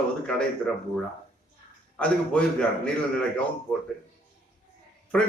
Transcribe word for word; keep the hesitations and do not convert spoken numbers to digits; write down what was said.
வந்து கடை திறப்பு விழா, அதுக்கு போயிருக்காரு. நீல நிற கவுன் போட்டு.